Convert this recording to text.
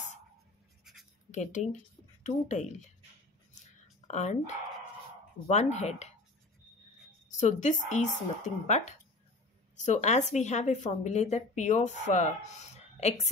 Getting two tail and one head. So this is nothing but, so as we have a formula that P of X.